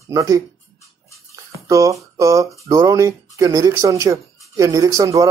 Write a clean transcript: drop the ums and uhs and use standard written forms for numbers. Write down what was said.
નથી. તો દોરવણી કે નિરીક્ષણ છે, એ નિરીક્ષણ દ્વારા.